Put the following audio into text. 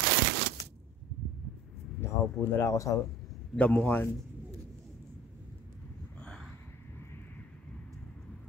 Nakaupo na lang ako sa damuhan.